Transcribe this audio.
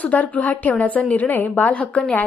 सुधारगृहात ठेवण्याचा निर्णय बाल हक्क न्यायालयाने.